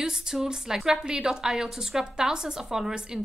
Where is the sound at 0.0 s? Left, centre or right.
Centre.